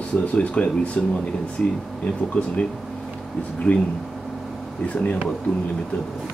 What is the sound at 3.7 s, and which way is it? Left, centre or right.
Speech, left.